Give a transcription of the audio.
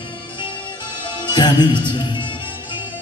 Qəmi itirirəm.